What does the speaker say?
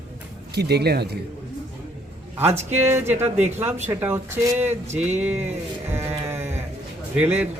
কি দেখলেন আজকে? আজকে যেটা দেখলাম সেটা হচ্ছে যে রেলের।